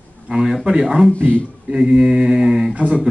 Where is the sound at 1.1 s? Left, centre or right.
Left.